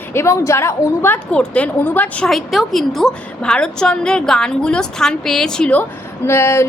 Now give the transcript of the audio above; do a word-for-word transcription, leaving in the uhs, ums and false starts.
এবং যারা অনুবাদ করতেন, অনুবাদ সাহিত্যেও কিন্তু ভারতচন্দ্রের গানগুলো স্থান পেয়েছিল।